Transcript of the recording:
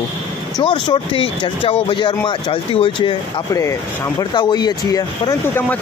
ચોર શોર્ટથી ચર્ચાઓ બજારમાં ચાલતી હોય છે, આપણે સાંભળતા હોઈએ છીએ, પરંતુ તેમાંથી.